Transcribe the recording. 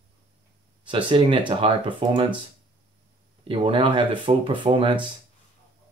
So setting that to high performance, you will now have the full performance.